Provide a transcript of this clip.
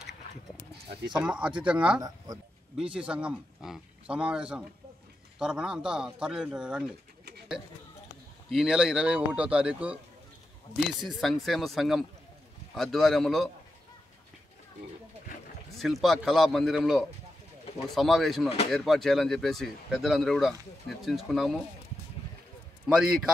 అతీతంగా బీసీ సంఘం సమావేశం తరపున అంతా తరలి రండి. ఈ నెల 21వ తారీఖు బీసీ సంక్షేమ సంఘం ఆధ్వర్యంలో శిల్ప కళా మందిరంలో ఒక సమావేశం ఏర్పాటు చేయాలని చెప్పేసి పెద్దలందరూ కూడా చర్చించుకున్నాము. మరి ఈ